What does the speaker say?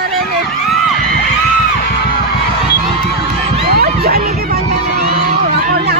Rene. Oh, jan iki pancene. Lakone.